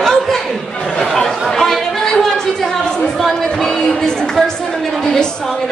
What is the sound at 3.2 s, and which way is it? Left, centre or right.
Music, centre.